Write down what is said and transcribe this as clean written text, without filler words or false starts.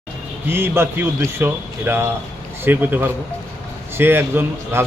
কি বা কি উদ্দেশ্য এটা সে কইতে পারবো। সে একজন।